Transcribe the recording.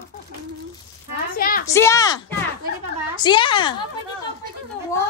Siya! Siya! Pwede pa ba? Siya! Pwede to, pwede to.